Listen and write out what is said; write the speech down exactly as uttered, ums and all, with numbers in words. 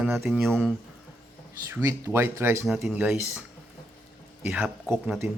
Natin yung sweet white rice natin, guys. I-half cook natin.